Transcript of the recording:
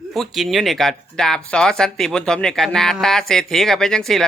ผู้กินอยู่นี่ก็ดาบสอสันติบุญถมนี่ก็หน้าตาเศรษฐีก็เป็นจังซี่ล่ะ